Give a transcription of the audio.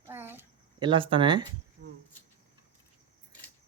వెళ్ళొస్తానే.